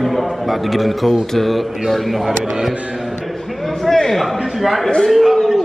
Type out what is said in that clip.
About to get in the cold tub. You already know how that is. You know what I'm saying? Get you right.